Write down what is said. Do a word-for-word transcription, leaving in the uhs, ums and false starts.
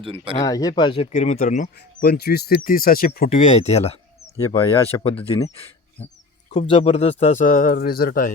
हा, हे पहा शेतकरी मित्रांनो, पंचवीस ते तीस असे फुटवे आहेत ह्याला. हे पहा, या अशा पद्धतीने खूप जबरदस्त असा रिझल्ट आहे.